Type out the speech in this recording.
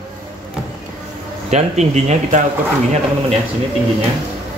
Dan tingginya kita ukur tingginya teman-teman ya. Sini tingginya.